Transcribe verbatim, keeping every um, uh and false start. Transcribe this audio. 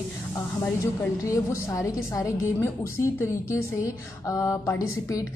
हमारी जो कंट्री है वो सारे के सारे गेम में उसी तरीके से पार्टिसिपेट।